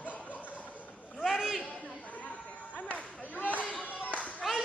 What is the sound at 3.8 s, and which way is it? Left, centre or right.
Clapping, left.